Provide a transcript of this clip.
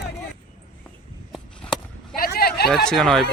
கேட்சுக்கான வாய்ப்பு.